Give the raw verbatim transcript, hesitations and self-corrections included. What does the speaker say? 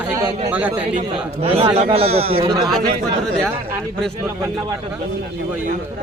आहे का बघा त्या लिंकला. आजच पत्र द्या आणि प्रेस नोट पण देऊन टाका. किंवा.